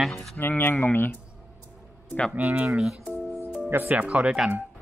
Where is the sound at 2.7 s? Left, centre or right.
Centre.